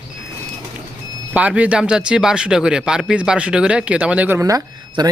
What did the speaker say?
Per piece দাম চাচ্ছি 1200 টাকা করে, পার পিস 1200 টাকা করে, কেউ দামাদামি করবেন না। যারা।